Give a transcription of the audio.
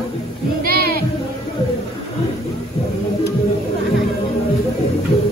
Hindi.